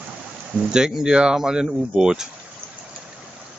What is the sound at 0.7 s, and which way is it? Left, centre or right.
Speech, centre.